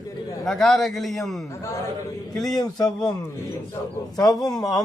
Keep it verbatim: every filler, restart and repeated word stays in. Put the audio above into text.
நகார கிளியும் கிளியும் சவ்வும் சவ்வும்.